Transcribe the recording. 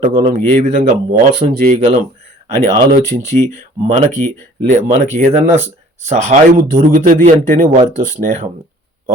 ఏ విధంగా మోసం చేయగలం అని ఆలోచించి మనకి ఏదన్నా సహాయం దొరుకుతుంది అంటేనే వారితో స్నేహం.